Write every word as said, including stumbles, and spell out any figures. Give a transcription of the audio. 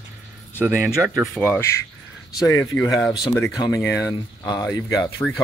So the injector flush, say if you have somebody coming in, uh, you've got three